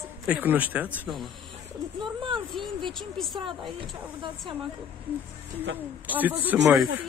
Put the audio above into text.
Îi cunoșteați, doamnă? Normal, fiind vecin pe stradă aici, vă dați seama că nu am Știți să mai.